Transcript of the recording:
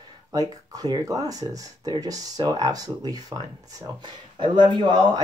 like clear glasses. They're just so absolutely fun. So I love you all.